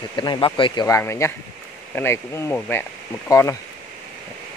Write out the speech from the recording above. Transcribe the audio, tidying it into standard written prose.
Cái này bác quay kiểu vàng này nhá. Cái này cũng một mẹ một con thôi.